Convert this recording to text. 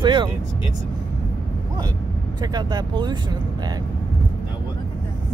It's what? Check out that pollution in the back. Now what?